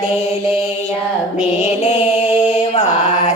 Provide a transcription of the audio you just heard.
ಮೇಲೆ.